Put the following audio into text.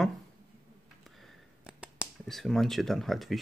Ist für manche dann halt wichtig.